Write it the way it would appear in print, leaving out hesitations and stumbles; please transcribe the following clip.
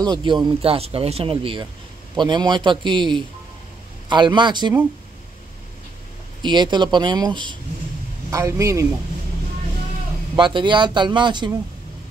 Yo en mi caso, que a veces se me olvida. Ponemos esto aquí al máximo y este lo ponemos al mínimo. Batería alta al máximo.